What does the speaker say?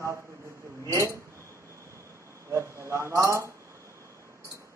सांस को लेते हुए पैर फैलाना।